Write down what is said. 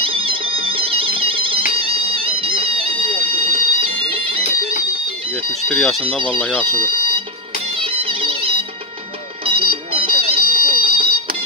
71 yaşında vallahi yaxşıdır.